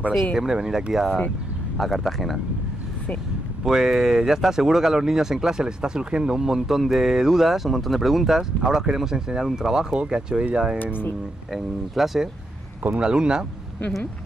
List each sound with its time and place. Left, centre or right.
0.4 s speech: centre
3.6 s speech: centre
11.5 s speech: centre
12.9 s speech: centre